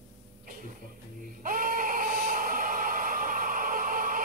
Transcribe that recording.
You fucking loser.